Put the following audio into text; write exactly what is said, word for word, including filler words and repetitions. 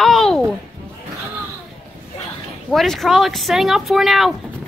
Oh! What is Krolix setting up for now?